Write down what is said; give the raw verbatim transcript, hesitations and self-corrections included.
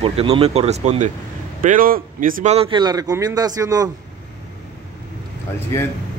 Porque no me corresponde. Pero, mi estimado Ángel, ¿la recomiendas, sí o no? Al cien.